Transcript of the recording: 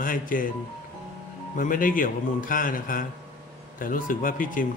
ให้เจน มันไม่ได้เกี่ยวกับมูลค่านะคะ แต่รู้สึกว่าพี่จิม